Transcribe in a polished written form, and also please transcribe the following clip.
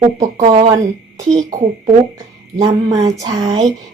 อุปกรณ์ที่ครูปุ๊กนำมาใช้